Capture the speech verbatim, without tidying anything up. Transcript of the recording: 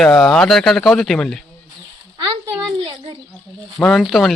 आधार card का देते म्हणले? आणते म्हणले घरी. म्हणून देतो म्हणले.